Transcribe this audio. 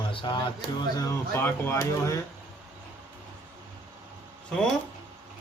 સા થયો છે, પાક વાયો છે. શું?